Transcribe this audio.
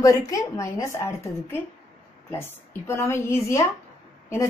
நம்பருக்கு மைனஸ், அடுத்ததுக்கு பிளஸ். இப்போ நம்ம ஈஸியா என்ன